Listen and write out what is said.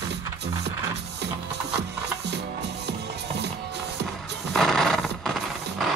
(no speech)